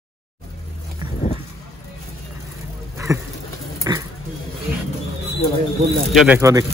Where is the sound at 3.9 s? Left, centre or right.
Centre.